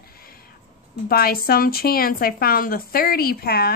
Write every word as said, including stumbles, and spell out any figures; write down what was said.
By some chance, I found the thirty pack.